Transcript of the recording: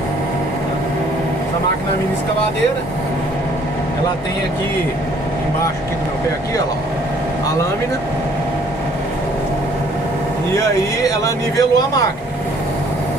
Essa máquina é mini escavadeira. Ela tem aqui embaixo aqui do meu pé aqui, ó, a lâmina. E aí ela nivelou a máquina.